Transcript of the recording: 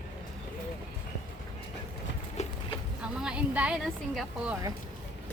Ang mga inday ng Singapore.